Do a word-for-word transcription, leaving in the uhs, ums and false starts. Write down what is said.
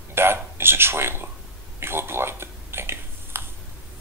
That is a trailer. We hope you liked it. Thank you.